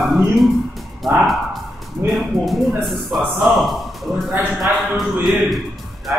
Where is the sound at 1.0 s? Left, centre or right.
Centre.